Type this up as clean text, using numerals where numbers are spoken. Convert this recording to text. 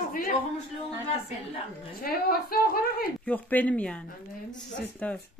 Okumuşluğunuz var belli. Şey olsa okuruk. Yok benim yani. Size dar.